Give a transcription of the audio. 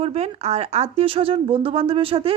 করবেন আর আত্মীয় স্বজন বন্ধুবান্ধবের সাথে।